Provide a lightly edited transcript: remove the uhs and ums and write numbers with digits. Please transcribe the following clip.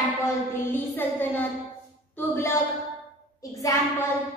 Delhi Sultanate, Tughlaq, example.